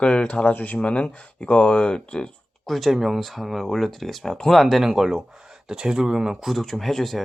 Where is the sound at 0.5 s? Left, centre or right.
Left; by 2.3 s centre.